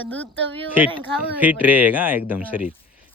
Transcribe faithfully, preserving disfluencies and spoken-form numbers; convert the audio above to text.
દૂધ તો પીવું ફિટ પડે ને ખાવું. ફિટ રહે હા એકદમ શરીર.